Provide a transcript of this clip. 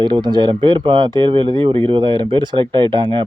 25,000 பேர் தேர்வு எழுதி ஒரு 20,000 பேர் செலக்ட் ஆகிட்டாங்க.